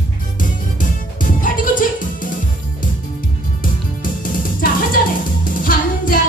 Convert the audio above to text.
발뒤꿈치. 자, 한 잔에. 한 잔.